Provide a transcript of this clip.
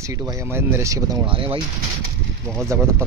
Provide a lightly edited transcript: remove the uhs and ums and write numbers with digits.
Situ भाई हमारे नरेश की पतंग उड़ा रहे हैं भाई, बहुत ज़बरदस्त।